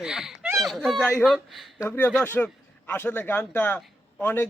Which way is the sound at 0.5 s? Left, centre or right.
Centre.